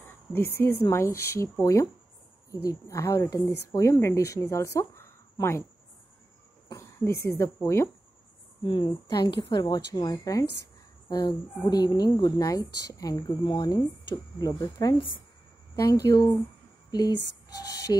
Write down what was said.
This is my she poem. I have written this poem. Rendition is also mine. This is the poem. Thank you for watching, my friends. Good evening, good night and good morning to global friends. Thank you. Please share.